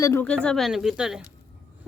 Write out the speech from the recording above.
ঢুকে যাবেন ভিতরে।